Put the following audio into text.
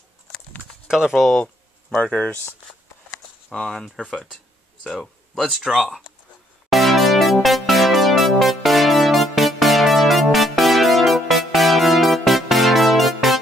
Colorful markers on her foot. So let's draw.